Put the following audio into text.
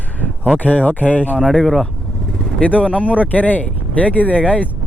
Okay okay, ನಡಿಗುರು. ಇದು ನಮ್ಮೂರು ಕೆರೆ ಹೇಗಿದೆ ಗೈಸ್?